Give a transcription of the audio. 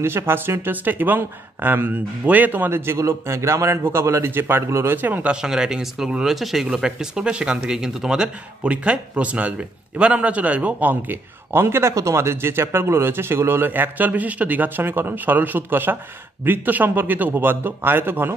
ইংলিশে first unit টেস্টে এবং বইয়ে তোমাদের যেগুলো grammar and vocabulary যে পার্টগুলো রয়েছে এবং তার সঙ্গে রাইটিং স্কিলগুলো রয়েছে সেইগুলো প্র্যাকটিস করবে, সেখান থেকেই কিন্তু তোমাদের পরীক্ষায় প্রশ্ন আসবে। এবার আমরা চলে আসবো অঙ্কে। অঙ্কে দেখো তোমাদের যে চ্যাপ্টারগুলো রয়েছে সেগুলো হলো একচল বিশিষ্ট দ্বিঘাত সমীকরণ, সরল সুদ কষা, বৃত্ত সম্পর্কিত উপপাদ্য, আয়তঘন।